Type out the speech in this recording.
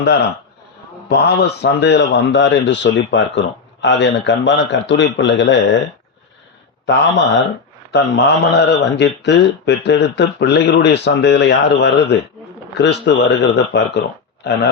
வந்தாராம்? பாவ சந்தையில வந்தார் என்று சொல்லி பார்க்கிறோம். ஆக எனக்கு அன்பான கர்த்தருடைய பிள்ளைகளை, தாமார் தன் மாமனாரை வஞ்சித்து பெற்றெடுத்த பிள்ளைகளுடைய சந்தையில யாரு வர்றது? கிறிஸ்து வருகிறத பார்க்கிறோம். அதனால.